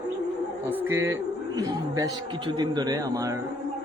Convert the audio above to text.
আজকে বেশ কিছুদিন ধরে আমার